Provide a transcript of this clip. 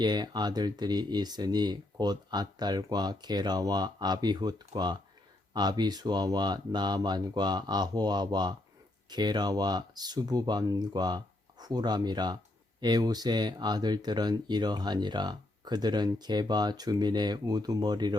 아들들이 있으니 곧 앗달과 게라와 아비훗과 아비수아와 나아만과 아호아와 게라와 스부반과 후람이라. 에훗의 아들들은 이러하니라. 그들은 게바 주민의 우두머리로.